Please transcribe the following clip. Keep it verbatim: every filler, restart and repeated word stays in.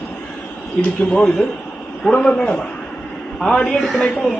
ഇടിക്കുമ്പോൾ ഇത് ഉടൻ തന്നെ കണ്ട ആ അടി അടിക്കണേക്ക് മുമ്പ്.